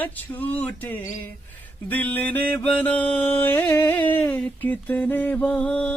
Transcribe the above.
छूटे, दिल ने बनाए कितने बहाने।